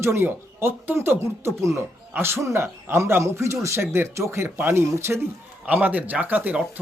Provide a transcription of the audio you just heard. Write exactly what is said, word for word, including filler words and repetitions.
প্রয়োজনীয়, অত্যন্ত গুরুত্বপূর্ণ। আসুন না আমরা মফিজুল শেখদের চোখের পানি মুছে দিই আমাদের জাকাতের অর্থ।